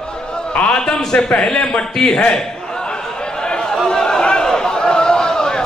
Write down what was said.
आदम से पहले मट्टी है।